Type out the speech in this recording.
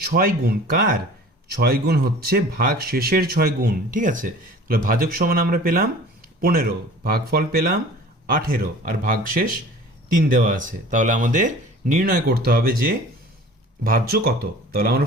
6 গুণ কার? 6 গুণ হচ্ছে ভাগ শেষের 6 গুণ, ঠিক আছে? তাহলে ভাজক সমান আমরা পেলাম 15, ভাগফল পেলাম 18, আর ভাগশেষ 3 দেওয়া আছে। তাহলে আমাদের নির্ণয় করতে হবে যে ভাজ্য কত। তাহলে আমরা